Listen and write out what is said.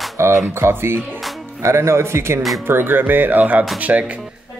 coffee. I don't know if you can reprogram it. I'll have to check.